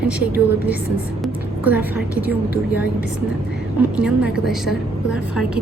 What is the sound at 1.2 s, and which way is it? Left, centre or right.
A woman's voice, centre.